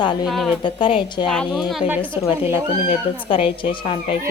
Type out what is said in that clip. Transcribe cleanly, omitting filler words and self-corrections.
चालू आहे नैवेद्य करायचे आणि पहिले सुरुवातीला तर नैवेद्यच करायचे छानपैकी.